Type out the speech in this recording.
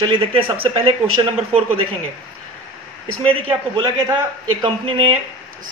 चलिए देखते हैं, सबसे पहले क्वेश्चन नंबर 4 को देखेंगे। इसमें देखिए आपको बोला गया था एक कंपनी ने